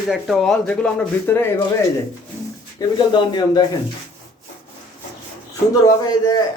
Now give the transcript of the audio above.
একটা ওয়াল যেগুলো আমরা ভিতরে এইভাবে এই যে কেমিক্যাল দেওয়ার নিয়ম দেখেন সুন্দরভাবে এই যে।